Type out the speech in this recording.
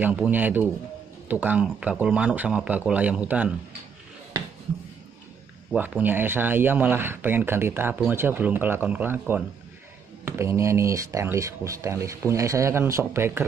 Yang punya itu tukang bakul manuk sama bakul ayam hutan. Wah, punya saya malah pengen ganti tabung aja belum kelakon-kelakon. Pengennya ini stainless, full stainless. Punya saya kan shockbreaker.